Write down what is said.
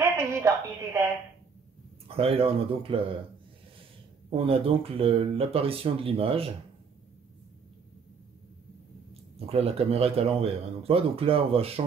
Bienvenue dans EasyDev. Voilà, et là on a donc l'apparition de l'image. Donc là la caméra est à l'envers. Hein. Donc là on va changer.